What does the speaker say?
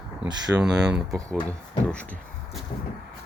Ще, наверное, походу трошки.